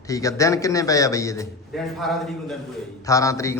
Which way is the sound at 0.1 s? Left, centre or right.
Centre.